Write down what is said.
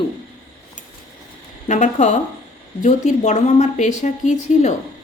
Number খ, জ্যোতির বড় মামার পেশা কী ছিল?